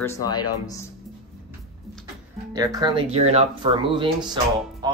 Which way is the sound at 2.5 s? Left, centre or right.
Centre.